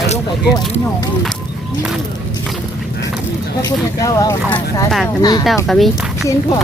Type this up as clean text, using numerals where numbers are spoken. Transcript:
ลงไปโก้ยนี่หนอง พระพุทธเจ้าเอาหาสาย ปลาก็มีเต้าก็มี ชิ้นผ